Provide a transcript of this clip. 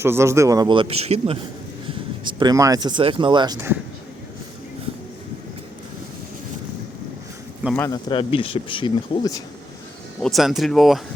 Що завжди вона була пішохідною, сприймається це як належне. На мене треба більше пішохідних вулиць у центрі Львова.